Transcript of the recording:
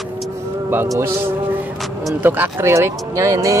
Bagus. Untuk akriliknya ini.